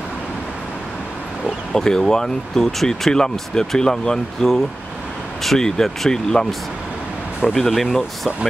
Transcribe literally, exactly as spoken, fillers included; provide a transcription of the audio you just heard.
Okay, one, two, three, three lumps. There are three lumps. One, two, three. There are three lumps. Probably the lymph nodes.